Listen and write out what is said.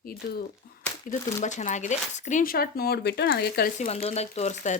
ಇದು ತುಂಬ ಚೆನ್ನಾಗಿದೆ. ಸ್ಕ್ರೀನ್ಶಾಟ್ ನೋಡಿಬಿಟ್ಟು ನನಗೆ ಕಳಿಸಿ, ಒಂದೊಂದಾಗಿ ತೋರಿಸ್ತಾ.